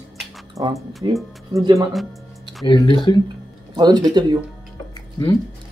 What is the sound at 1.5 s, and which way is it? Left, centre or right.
Speech, centre.